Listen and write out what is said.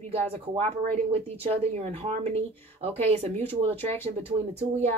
You guys are cooperating with each other. You're in harmony. Okay, it's a mutual attraction between the two of y'all.